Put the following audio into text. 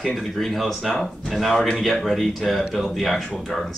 Into the greenhouse now, and now we're going to get ready to build the actual garden.